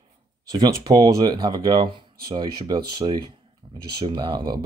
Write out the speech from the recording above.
So if you want to pause it and have a go, so you should be able to see. Let me just zoom that out a little bit.